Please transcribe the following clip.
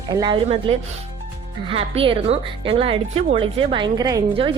എല്ലാവരും അതിൽ ഹാപ്പി ആയിരുന്നു. ഞങ്ങൾ അടിച്ച് പൊളിച്ച് ഭയങ്കര എൻജോയ്.